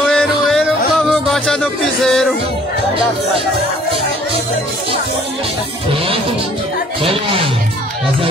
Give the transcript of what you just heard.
O povo gosta do piseiro. Pronto. Vamos lá.